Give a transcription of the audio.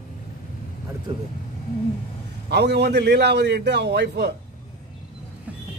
அடுத்தது அவங்க வந்து லீலாவதி என்று அவன் ஒய்ஃபு.